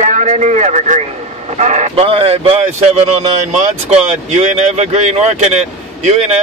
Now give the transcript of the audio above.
Down in the Evergreen. Bye, bye, 709 Mod Squad. You in Evergreen working it. You in